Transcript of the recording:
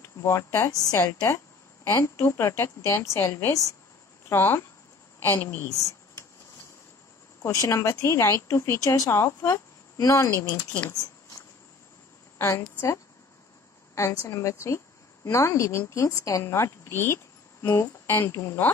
water, shelter and to protect themselves from enemies. Question number 3, write two features of non-living things. Answer number 3, non-living things cannot breathe, move and do not